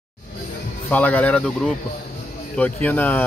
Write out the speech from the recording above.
Fala galera do grupo, tô aqui na